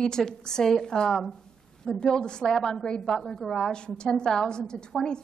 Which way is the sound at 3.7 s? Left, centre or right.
Left.